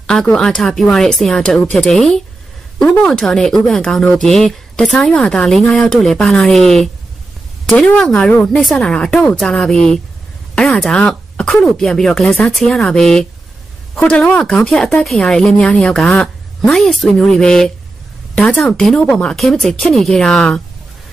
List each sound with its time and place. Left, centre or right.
0.0 s a woman's voice: centre
4.9 s a woman's voice: centre
8.3 s speech: left
8.7 s a woman's voice: centre
14.0 s a woman's voice: left
15.5 s a woman's voice: centre
19.3 s a woman's voice: centre